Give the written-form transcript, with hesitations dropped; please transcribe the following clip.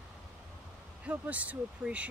Help us to appreciate.